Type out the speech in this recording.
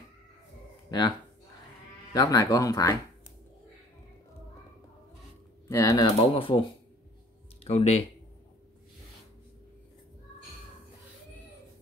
Được không? Góc này cũng không phải. Nên là 4 góc vuông. Câu D.